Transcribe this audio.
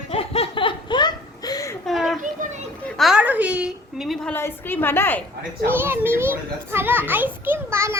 আরোহী, মিমি ভালো আইসক্রিম বানায়? মিমি ভালো আইসক্রিম বানায়।